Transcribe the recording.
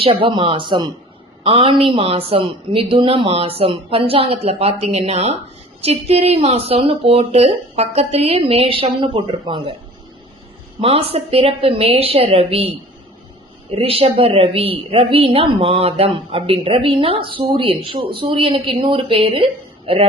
ரிஷப மாசம், ஆனி மாசம், மிதுன மாசம். பஞ்சாங்கத்துல பாத்தீங்கன்னா சித்திரை மாசம்னு போட்டு பக்கத்திலேயே மேஷம்னு போட்டிருப்பாங்க. மாச பிறப்பு மேஷ ரவி, ரிஷப ரவி. ரவினா மாதம் அப்படின்னு, ரவினா சூரியன், சூரியனுக்கு இன்னொரு பேரு.